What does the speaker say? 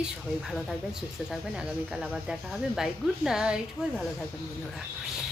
সবাই ভালো থাকবেন, সুস্থ থাকবেন। আগামীকাল আবার দেখা হবে। Bye, good night. সবাই ভালো থাকবেন বন্ধুরা।